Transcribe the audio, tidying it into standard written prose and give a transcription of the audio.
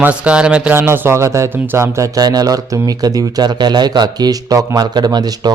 नमस्कार मित्रांनो, स्वागत आहे तुमचं आमच्या चॅनलवर. तुम्ही कधी विचार केला आहे का की स्टॉक मार्केटमध्ये स्टॉक